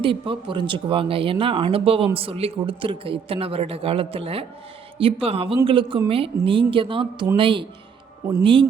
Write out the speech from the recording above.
கண்டிப்பாக புரிஞ்சுக்குவாங்க. ஏன்னா அனுபவம் சொல்லி கொடுத்துருக்கு இத்தனை வருட காலத்தில். இப்போ அவங்களுக்குமே நீங்கள் தான் துணை. நீங்கள்.